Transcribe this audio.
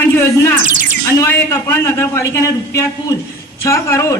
યોજના અન્વયે કપરાડા નગરપાલિકાને રૂપિયા કુલ 6 કરોડ.